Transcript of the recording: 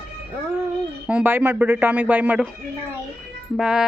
ಹ್ಞೂ, ಬಾಯ್ ಮಾಡಿಬಿಡು ಟಾಮಿಗೆ, ಬಾಯ್ ಮಾಡು. ಬಾಯ್. ಬಾಯ್.